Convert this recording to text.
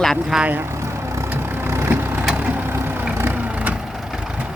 หลานชายฮะ